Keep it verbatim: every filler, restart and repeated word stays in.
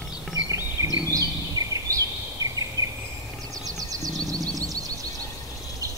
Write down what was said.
(no speech)